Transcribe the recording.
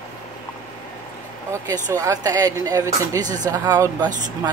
Okay, so after adding everything, this is how my